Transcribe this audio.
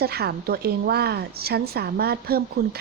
จะถามตัวเองว่าฉันสามารถเพิ่มคุณ